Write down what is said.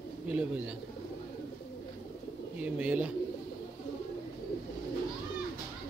ये ले भाईजान, ये मेल है।